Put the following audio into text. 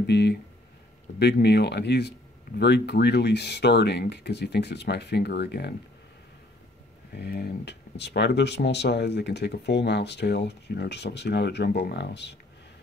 Be a big meal, and he's very greedily starting because he thinks it's my finger again. And in spite of their small size, they can take a full mouse tail, you know, just obviously not a jumbo mouse.